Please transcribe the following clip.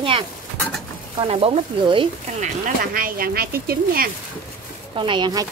Nha. Con này 4,5 lít, cân nặng nó là gần 2,9 kg nha. Con này gần 2.